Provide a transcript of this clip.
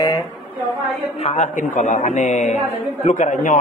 Ha hin ko la hane. Lu kara nyo.